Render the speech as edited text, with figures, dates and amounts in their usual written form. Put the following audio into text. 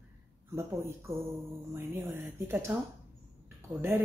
ambapo iko maeneo ya Thika Town. Tuko.